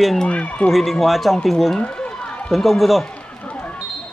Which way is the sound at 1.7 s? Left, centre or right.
Centre.